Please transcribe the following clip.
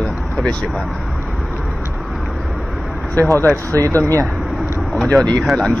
特别喜欢。最后再吃一顿面，我们就离开南。